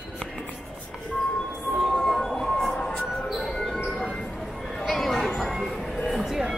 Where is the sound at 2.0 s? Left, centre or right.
Centre.